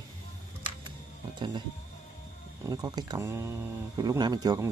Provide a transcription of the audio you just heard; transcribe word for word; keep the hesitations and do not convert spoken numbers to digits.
Ở trên đây nó có cái cọng lúc nãy mình chừa không.